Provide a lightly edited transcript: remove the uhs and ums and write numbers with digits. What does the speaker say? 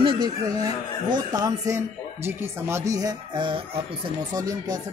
देख रहे हैं वो तानसेन जी की समाधि है, आप उसे मौसोलियम कह सकते।